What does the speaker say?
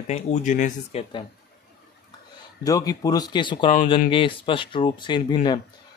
हैं? ऊजेनेसिस कहते हैं, जो कि पुरुष के शुक्राणुजन के स्पष्ट रूप से भिन्न है।